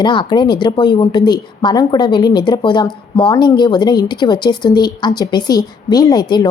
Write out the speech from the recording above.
అక్కడే నిద్రపోయి ఉంటుంది, మనం కూడా వెళ్ళి నిద్రపోదాం, మార్నింగే వదిన ఇంటికి వచ్చేస్తుంది అని చెప్పేసి వీళ్ళైతే.